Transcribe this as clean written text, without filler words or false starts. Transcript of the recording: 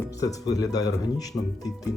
Все це виглядає органічно, ти